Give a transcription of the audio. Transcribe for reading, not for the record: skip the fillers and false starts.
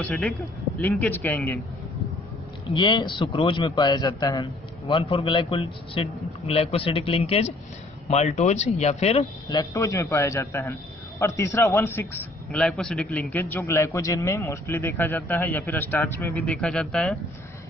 Glycosidic linkage कहेंगे। ये sucrose में पाया जाता है। 1,4 glycosidic linkage maltose या फिर लैक्टोज में पाया जाता है। और तीसरा 1,6 ग्लाइकोसिडिक लिंकेज जो ग्लाइकोजन में मोस्टली देखा जाता है या फिर स्टार्च में भी देखा जाता है।